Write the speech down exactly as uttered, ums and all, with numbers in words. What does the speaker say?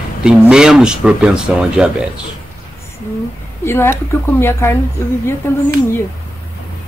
Tem menos propensão a diabetes. Sim. E na época que eu comia carne, eu vivia tendo anemia.